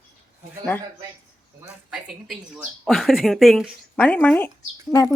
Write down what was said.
ผมกำลังไปสิงติงอยู่อะ เสียงติงมานี่มานี่แม่